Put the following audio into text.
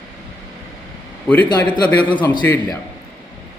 ഒരു കാര്യത്തിൽ അദ്ദേഹത്തിന് സംശയമില്ല.